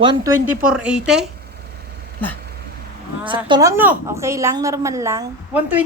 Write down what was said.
124.80? Na, sakto lang, no? Okay lang, normal lang. 120.